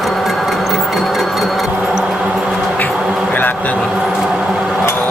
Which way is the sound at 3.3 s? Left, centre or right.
Left.